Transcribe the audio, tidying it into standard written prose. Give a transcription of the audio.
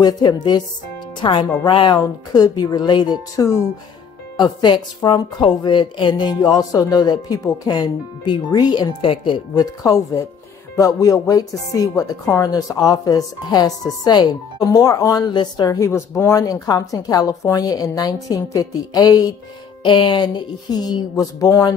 With him this time around could be related to effects from COVID. And then you also know that people can be reinfected with COVID. But we'll wait to see what the coroner's office has to say. For more on Lister, he was born in Compton, California in 1958, and he was born